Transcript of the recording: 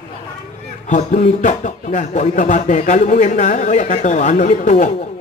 Hok tu mitok nah, puok kito pate. Kalu murih bena, royak kato anok ni tuoh.